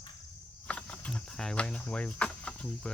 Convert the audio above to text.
ถ่ายไว้นะ ไว้เผื่อ